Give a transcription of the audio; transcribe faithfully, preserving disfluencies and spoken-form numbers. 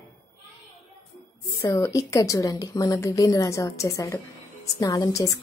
So ఇక్కడ చూడండి, మన వివేన్ రాజా వచ్చేసాడు స్నానం చేసుకు.